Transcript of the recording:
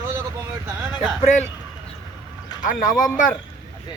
April and November.